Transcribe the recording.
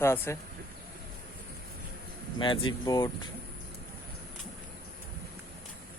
আছে, magic boat.